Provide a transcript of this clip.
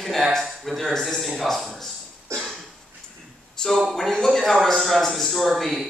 Connect with their existing customers. So when you look at how restaurants have historically